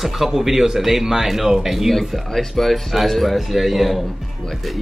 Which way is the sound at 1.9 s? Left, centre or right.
Centre.